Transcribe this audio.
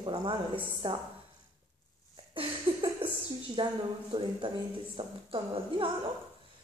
Con la mano, lei si sta suicidando molto lentamente, si sta buttando dal divano.